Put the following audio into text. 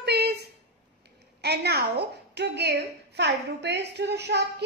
Rupees. And now to give 5 rupees to the shopkeeper.